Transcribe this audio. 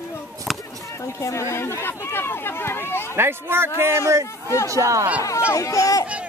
On Cameron. Nice work, Cameron. Good job. Take it.